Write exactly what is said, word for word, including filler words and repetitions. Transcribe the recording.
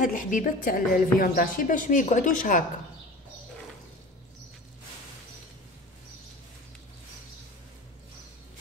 هاد الحبيبات تاع ال viande hachée باش ما يقعدوش هكا.